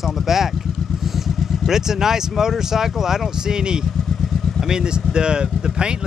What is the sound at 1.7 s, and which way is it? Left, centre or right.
Speech, centre.